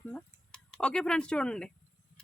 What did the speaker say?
Okay friends, చూడండి.